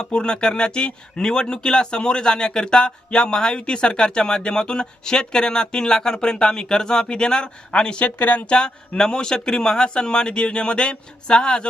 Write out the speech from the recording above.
पूर्ण करण्याची निवडणुकीला समोरे जाण्याकरिता या महायुती सरकारच्या माध्यमातून शेतकऱ्यांना 3 लाखांपर्यंत आम्ही कर्जमाफी देणार आणि शेतकऱ्यांच्या नमो शेतकरी महासन्मान निधी योजनेमध्ये 6,000.